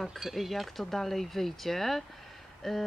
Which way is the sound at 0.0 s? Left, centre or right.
Centre.